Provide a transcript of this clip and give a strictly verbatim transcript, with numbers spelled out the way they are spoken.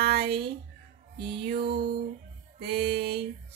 I, you, they.